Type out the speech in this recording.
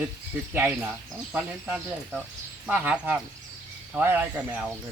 ติดใจนะฝันเห็นท่านเรื่อยก็มาหาท่าน ถวายอะไรก็ไม่เอาเงิน